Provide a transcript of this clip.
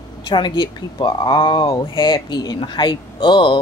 Trying to get people all happy and hyped up.